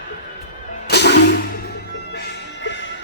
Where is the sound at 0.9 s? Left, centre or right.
Left.